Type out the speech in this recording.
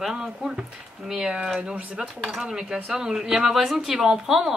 Vraiment cool. Mais donc je sais pas trop quoi faire de mes classeurs. Donc il y a ma voisine qui va en prendre.